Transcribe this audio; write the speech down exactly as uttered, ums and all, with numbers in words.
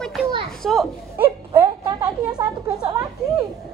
So, eh, eh kakak Kia satu besok lagi.